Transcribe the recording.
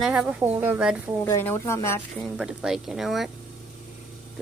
I have a folder, red folder. I know it's not matching, but it's like, you know what?